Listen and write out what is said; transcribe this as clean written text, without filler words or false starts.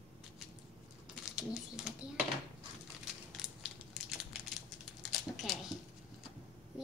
Can you see what they are? Okay.